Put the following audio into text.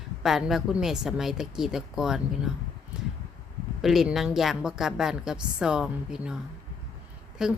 ปานว่าคุณแม่สมัยตะกี้ตะกอนพี่น้อง ไปเล่นหนังยางบ่กลับบ้านกลับซองพี่น้อง เทิง